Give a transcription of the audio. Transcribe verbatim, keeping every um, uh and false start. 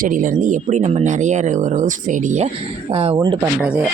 செடியிலேருந்து எப்படி நம்ம நிறைய ரோஸ் செடியை உண்டு பண்ணுறது.